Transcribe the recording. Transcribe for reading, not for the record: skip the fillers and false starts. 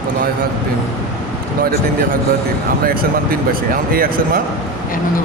তো 9 ভাগ 3, 9টা 3 দিয়ে ভাগ দেওয়া 3। আমরা এক্সের মান 3 পাইছি। এখন এই এক্সের মান এর মধ্যে।